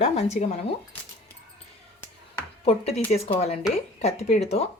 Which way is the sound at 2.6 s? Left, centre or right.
Left.